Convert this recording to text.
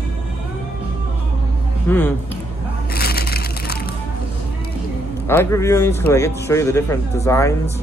I like reviewing these because I get to show you the different designs.